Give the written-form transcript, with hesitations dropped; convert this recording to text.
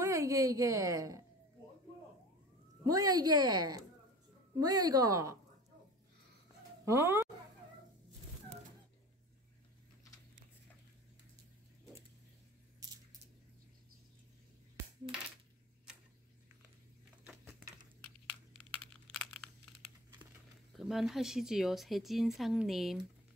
뭐야 이게 뭐야 이게 뭐야 이거? 어? 그만하시지요, 세진상님.